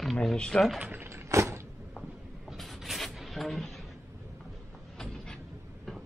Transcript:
Manage that. And